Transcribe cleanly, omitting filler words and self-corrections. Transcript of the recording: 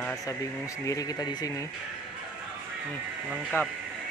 Rasa bingung sendiri kita di sini. Nih, lengkap.